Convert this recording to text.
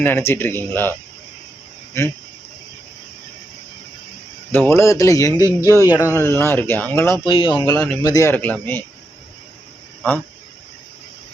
நினச்சிட்டு இருக்கீங்களா? ம். இந்த உலகத்தில் எங்கெங்கேயோ இடங்கள்லாம் இருக்குது, அங்கெல்லாம் போய் அவங்கெல்லாம் நிம்மதியாக இருக்கலாமே. ஆ.